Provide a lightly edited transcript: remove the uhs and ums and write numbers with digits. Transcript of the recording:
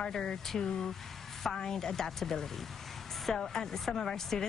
Harder to find adaptability. So, and some of our students.